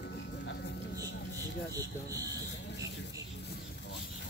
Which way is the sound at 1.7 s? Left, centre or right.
Centre.